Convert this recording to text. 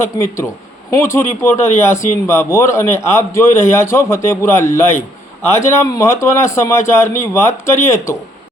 મિત્રો, હું છું રિપોર્ટર યાસીન ભાભોર અને આપ જોઈ રહ્યા છો ફતેપુરા લાઈવ. આજના મહત્વના સમાચારની વાત કરીએ તો.